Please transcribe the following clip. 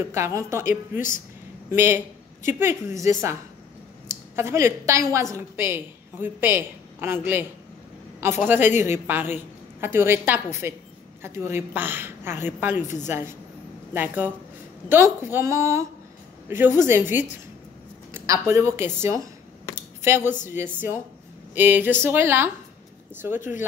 De 40 ans et plus, mais tu peux utiliser ça. Ça s'appelle le Time Was Repair. Repair en anglais. En français, ça dit réparer. Ça te rétape au fait. Ça te répare. Ça répare le visage. D'accord? Donc, vraiment, je vous invite à poser vos questions, faire vos suggestions. Et je serai là. Je serai toujours là.